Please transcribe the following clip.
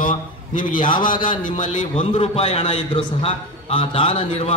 ನಿಮ್ಗೆ ಯಾವಾಗ ನಿಮ್ಮಲ್ಲಿ 1 ರೂಪಾಯಿ ಹಣ ಇದ್ರೂ ಸಹ ಆ ದಾನ ನಿರ್ವಹಣೆ.